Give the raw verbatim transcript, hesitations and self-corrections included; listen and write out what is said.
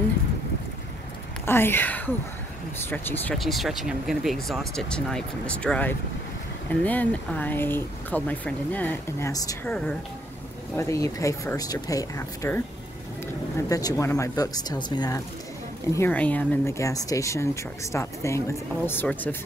I, oh, I'm stretching, stretching, stretching. I'm gonna be exhausted tonight from this drive. And then I called my friend Annette and asked her whether you pay first or pay after. I bet you one of my books tells me that. And here I am in the gas station truck stop thing with all sorts of